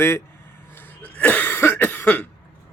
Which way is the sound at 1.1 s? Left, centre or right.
Centre.